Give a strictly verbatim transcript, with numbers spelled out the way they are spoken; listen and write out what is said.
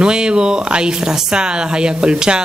Nuevo, hay frazadas, hay acolchados.